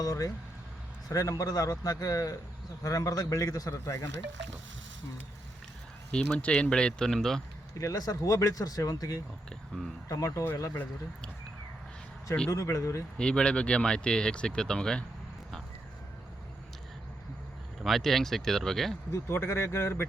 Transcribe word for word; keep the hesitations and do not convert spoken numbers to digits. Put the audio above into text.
ಅದಾವ ರೀ. ಸರ್ವೆ ನಂಬರ್ದ ಅರವತ್ನಾಲ್ಕು ಸರ್ವೆ ನಂಬರ್ದಾಗ ಬೆಳಿಗಿತ್ತು ಸರ್ ಡ್ರ್ಯಾಗನ್ ರೀ. ಹ್ಞೂ. ಈ ಮುಂಚೆ ಏನು ಬೆಳೆ ಇತ್ತು ನಿಮ್ಮದು? ಇಲ್ಲೆಲ್ಲ ಸರ್ ಹೂವು ಬೆಳೀತು ಸರ್, ಸೇವಂತಿಗೆ. ಓಕೆ ಹ್ಞೂ. ಟೊಮಾಟೊ ಎಲ್ಲ ಬೆಳೆದ್ವಿ ರೀ, ಚೆಂಡೂನು ಬೆಳೆದ್ವಿ ರೀ. ಈ ಬೆಳೆ ಬಗ್ಗೆ ಮಾಹಿತಿ ಹೇಗೆ ಸಿಗ್ತದೆ ತಮಗೆ? ಹಾಂ, ಮಾಹಿತಿ ಹೆಂಗೆ ಸಿಗ್ತದೆ ಇದ್ರ ಬಗ್ಗೆ? ಇದು ತೋಟಗಾರಿಕೆ.